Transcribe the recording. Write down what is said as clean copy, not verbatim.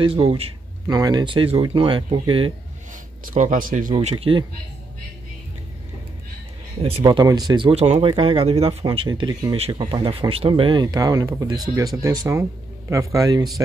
6 volts. Não é nem de 6 volts, não é, porque se colocar 6 volts aqui, se botar uma de 6 volts, ela não vai carregar devido à fonte. Aí teria que mexer com a parte da fonte também e tal, né, para poder subir essa tensão, para ficar aí uns